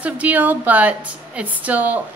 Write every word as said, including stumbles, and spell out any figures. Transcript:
Deal, but it's still